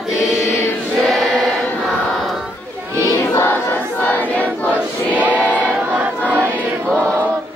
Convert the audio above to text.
Ты в женах, и благословен плод чрева Твоего,